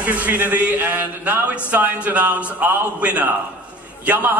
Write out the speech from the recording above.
Thank you, Srinidhi. And now it's time to announce our winner. Yamaha.